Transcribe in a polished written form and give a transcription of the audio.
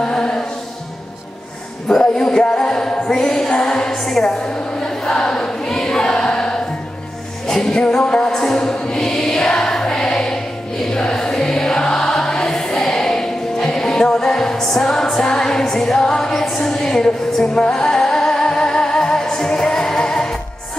But you gotta relax. Sing it out. And you don't have to be afraid, because we're all the same. And you know that sometimes it all gets a little too much. Yeah.